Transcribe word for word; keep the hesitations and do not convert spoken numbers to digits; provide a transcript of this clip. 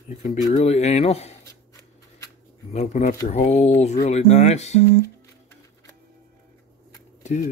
You can be really anal and open up your holes really nice.